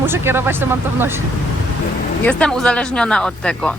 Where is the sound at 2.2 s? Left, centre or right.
Centre.